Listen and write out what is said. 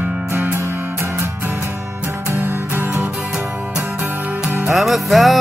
I'm a